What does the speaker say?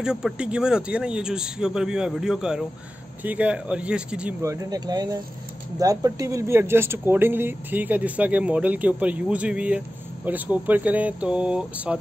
जो पट्टी गिवन होती है ना, ये जो इसके ऊपर भी मैं वीडियो कर रहा हूँ, ठीक है, और ये इसकी जी एम्ब्रॉयडरी नेकलाइन है। दैट पट्टी will be adjust accordingly, ठीक है, जिस तरह के मॉडल के ऊपर यूज़ हुई है। और इसको ऊपर करें तो साथ।